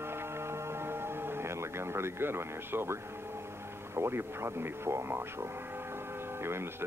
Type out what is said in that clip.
You handle a gun pretty good when you're sober. Well, what are you prodding me for, Marshal? You aim to stay